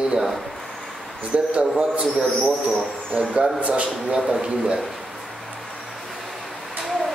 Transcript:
Zdeptał władców jak błoto, jak garncarz ugniata glinę.